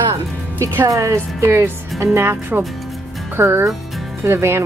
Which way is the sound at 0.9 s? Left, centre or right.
Right.